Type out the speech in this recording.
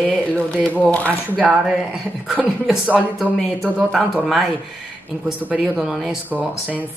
E lo devo asciugare con il mio solito metodo, tanto ormai in questo periodo non esco senza.